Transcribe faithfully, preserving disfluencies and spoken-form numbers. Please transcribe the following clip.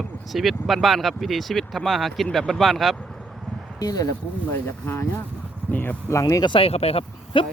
ชีวิตบ้านๆครับวิถีชีวิตทำมาหากินแบบบ้านๆครับ นี่เลยละกุ้งเลยอยากหายาก นี่ครับหลังนี้ก็ใส่เข้าไปครับฮึบ